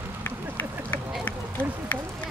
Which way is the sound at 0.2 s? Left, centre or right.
Left.